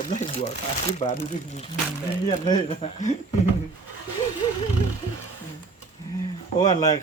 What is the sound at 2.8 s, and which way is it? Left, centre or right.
Speech, left.